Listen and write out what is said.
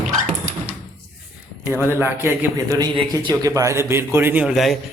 এই আমাদের লাকি আজকে ভেতরেই রেখেছি, ওকে বাইরে বের করিনি, ওর গায়ে।